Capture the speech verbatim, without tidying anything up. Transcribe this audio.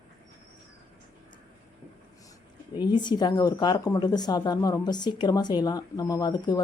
Easy தாங்க. ஒரு காரக்குழம்புன்றது சாதாரணமாக ரொம்ப சீக்கிரமாக செய்யலாம். நம்ம அதுக்கு.